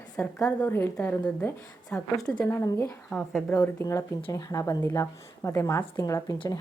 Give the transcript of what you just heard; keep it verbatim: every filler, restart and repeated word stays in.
ಸರ್ಕಾರದವ್ರು ಹೇಳ್ತಾ ಇರೋದಂದರೆ, ಸಾಕಷ್ಟು ಜನ ನಮಗೆ ಫೆಬ್ರವರಿ ತಿಂಗಳ ಪಿಂಚಣಿ ಹಣ ಬಂದಿಲ್ಲ, ಮತ್ತು ಮಾರ್ಚ್ ತಿಂಗಳ ಪಿಂಚಣಿ.